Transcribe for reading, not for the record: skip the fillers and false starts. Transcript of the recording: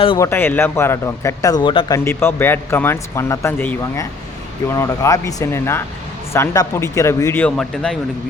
அது போட்டால் எல்லாம் பாராட்டுவாங்க, கெட்டது போட்டால் கண்டிப்பாக பேட் கமெண்ட்ஸ் பண்ணத்தான் செய்வாங்க. இவனோட ஹாபிஸ் என்னென்னா சண்டை பிடிக்கிற வீடியோ மட்டும்தான் இவனுக்கு.